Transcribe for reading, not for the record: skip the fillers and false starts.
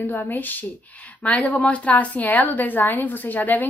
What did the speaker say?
A mexer. Mas eu vou mostrar assim ela, o design, vocês já devem